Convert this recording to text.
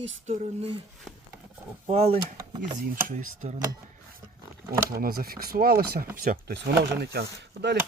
Сторони попали і з іншої сторони. От воно зафіксувалося. Все, тобто воно вже не тягне. А далі.